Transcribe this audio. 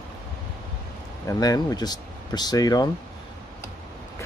And then we just proceed on.